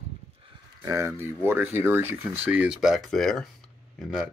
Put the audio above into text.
And the water heater, as you can see, is back there in that